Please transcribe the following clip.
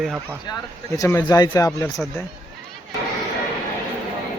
हा पहा, याच्यामध्ये जायचं आहे आपल्याला सध्या.